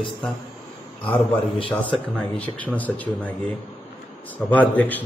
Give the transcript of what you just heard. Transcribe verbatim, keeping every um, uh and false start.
ಆರು ಬಾರಿಗೆ ಶಾಸಕನಾಗಿ, ಶಿಕ್ಷಣ ಸಚಿವನಾಗಿ, ಸಭಾಧ್ಯಕ್ಷ.